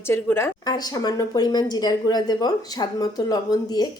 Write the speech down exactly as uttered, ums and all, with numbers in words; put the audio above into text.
গুঁড়া আর সামান্য পরিমাণ জিরার গুঁড়া দেব। স্বাদ মতো লবণ দিয়ে।